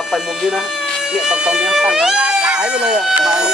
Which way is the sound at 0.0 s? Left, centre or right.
Centre.